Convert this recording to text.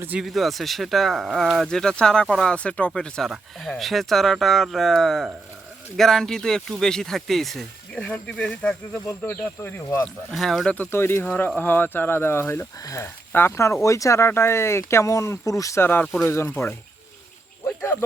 জীবিত আছে সেটা যেটা চারা করা আছে টপের চারা, হ্যাঁ। সে চারাটার গ্যারান্টি তো একটু বেশি থাকতেইছে। গ্যারান্টি বেশি থাকতেছে বলতে ওইটা তৈরি হওয়া চারা। হ্যাঁ, ওটা তো তৈরি হওয়া চারা দেওয়া হইলো। হ্যাঁ। তা আপনার ওই চারাটায় কেমন পুরুষ চারার প্রয়োজন পড়ে? ওইটা।